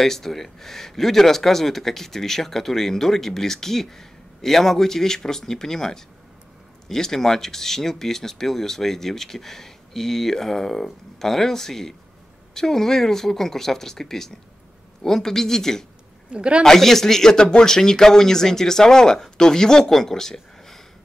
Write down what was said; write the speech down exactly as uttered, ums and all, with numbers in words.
История. Люди рассказывают о каких-то вещах, которые им дороги, близки, и я могу эти вещи просто не понимать. Если мальчик сочинил песню, спел ее своей девочке и э, понравился ей, все, он выиграл свой конкурс авторской песни. Он победитель. Гран-при. А если это больше никого не заинтересовало, то в его конкурсе.